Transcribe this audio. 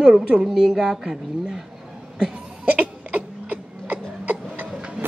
Olubuto luninga akabina.